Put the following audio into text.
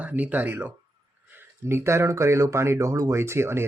નિતારી લો. નિતારણ કરેલું પાણી ડહોળું હોય છે અને